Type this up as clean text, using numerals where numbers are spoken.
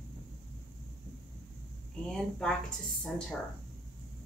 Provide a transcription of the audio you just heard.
And back to center.